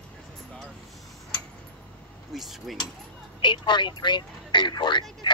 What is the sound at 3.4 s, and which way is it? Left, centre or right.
A man's voice, left.